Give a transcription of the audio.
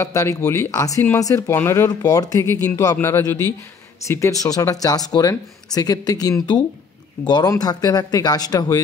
তারিখ বলি, আশ্বিন মাসের 15-র পর থেকে কিন্তু আপনারা যদি শীতের শসাটা চাষ করেন সেক্ষেত্রে কিন্তু গরম থাকতে থাকতে গাছটা হয়ে।